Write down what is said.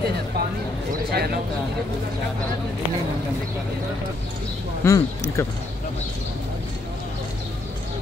Okay.